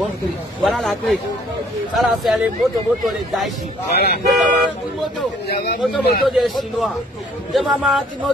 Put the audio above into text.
Voilà la clé. Ça là, c'est les motos, motos, les Daichi. Voilà. Moto, moto, moto des Chinois. De maman.